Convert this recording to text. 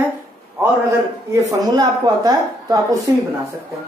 और अगर ये फॉर्मूला आपको आता है तो आप उससे भी बना सकते हैं।